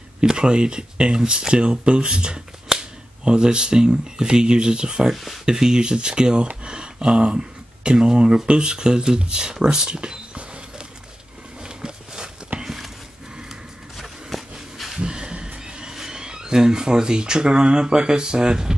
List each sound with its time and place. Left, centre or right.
0.2 s speech: right
2.7 s cap gun: centre
3.3 s speech: right
5.1 s speech: centre
5.4 s speech: right
9.9 s rodents: right
11.6 s a sound: right
12.5 s a sound: right
13.9 s a sound: centre
15.0 s a sound: right
15.6 s train: right
16.0 s speech: right